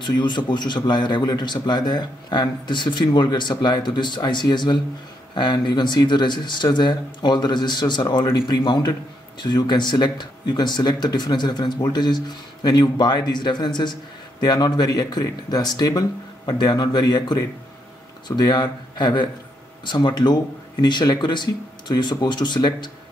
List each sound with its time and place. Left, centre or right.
0.0 s a man's voice: left